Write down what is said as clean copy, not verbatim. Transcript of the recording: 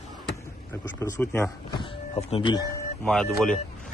Також присутня. Автомобіль має доволі